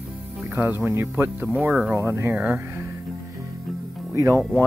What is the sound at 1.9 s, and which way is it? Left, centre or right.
Speech, right.